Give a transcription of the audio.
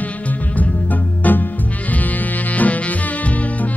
(no speech)